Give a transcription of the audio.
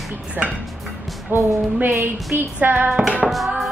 Pizza. Homemade pizza!